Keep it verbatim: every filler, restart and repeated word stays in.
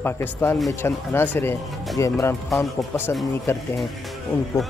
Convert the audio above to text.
पाकिस्तान में चंद अनासर हैं जो इमरान खान को पसंद नहीं करते हैं, उनको।